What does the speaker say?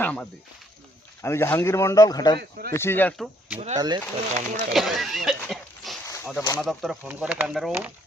আমাদের আমি জাহাঙ্গীর মন্ডল, ঘাটাল পেছিয়ে যা একটু। তাহলে আমাদের বন দপ্তরে ফোন করে কান্ডারবাবু।